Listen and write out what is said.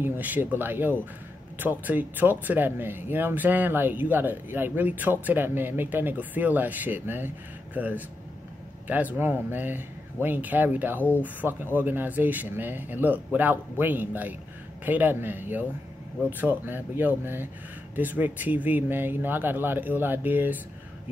You and shit, but like, yo, talk to that man. You know what I'm saying? Like, you gotta like really talk to that man. Make that nigga feel that shit, man. Cause that's wrong, man. Wayne carried that whole fucking organization, man. And look, without Wayne, like, pay that man, yo. Real talk, man. But yo, man, this Rick TV, man, you know, I got a lot of ill ideas.